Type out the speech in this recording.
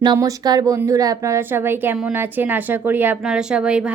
নমস্কার বন্ধুরা, আপনারা সবাই কেমন আছেন? আশা করি আপনারা সবাই।